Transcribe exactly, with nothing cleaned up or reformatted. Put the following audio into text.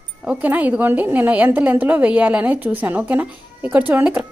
ఓకేనా? ఇదిగోండి, నేను ఎంత లెంత్లో వేయాలనేది చూశాను. ఓకేనా? ఇక్కడ చూడండి.